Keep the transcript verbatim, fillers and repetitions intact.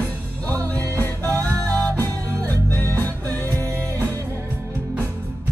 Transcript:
Only love you let them live.